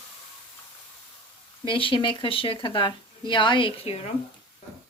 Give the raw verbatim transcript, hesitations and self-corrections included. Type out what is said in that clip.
beş yemek kaşığı kadar yağ ekliyorum.